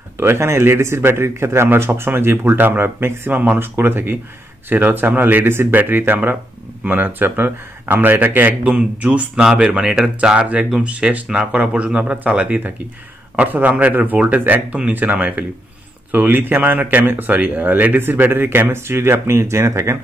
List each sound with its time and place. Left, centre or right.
0.2 s speech: right
8.6 s speech: right